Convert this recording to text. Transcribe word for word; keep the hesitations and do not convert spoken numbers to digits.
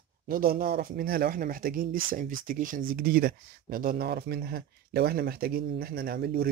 نقدر نعرف منها لو إحنا محتاجين لسه investigations جديدة، نقدر نعرف منها لو إحنا محتاجين ان إحنا نعمل له.